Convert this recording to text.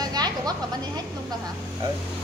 Gái của Quốc là bên đi hết luôn rồi hả? Ừ.